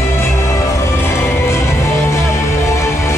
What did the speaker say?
(no speech)